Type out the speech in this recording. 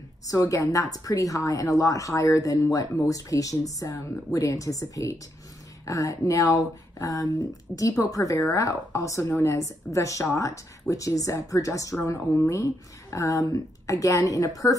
So again, that's pretty high and a lot higher than what most patients would anticipate. Now, Depo-Provera, also known as the shot, which is progesterone only. Again, in a perfect